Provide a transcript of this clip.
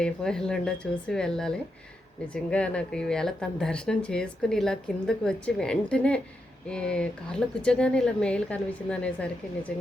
రేపు ఎల్లుండో చూసి వెళ్ళాలి. నిజంగా నాకు ఈవేళ తన దర్శనం చేసుకుని ఇలా కిందకు వచ్చి వెంటనే ఈ కార్లో కూర్చోగానే ఇలా మెయిల్ కనిపించింది అనేసరికి నిజంగా.